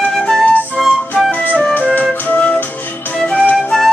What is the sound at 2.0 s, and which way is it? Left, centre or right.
Music, left.